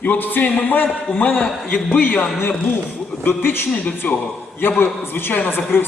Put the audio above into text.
І от в цей момент у мене, якби я не був дотичний до цього, я би, звичайно, закрив.